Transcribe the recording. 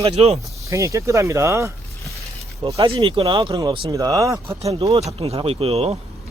마찬가지로 굉장히 깨끗합니다. 뭐 까짐이 있거나 그런 건 없습니다. 커튼도 작동 잘하고 있고요.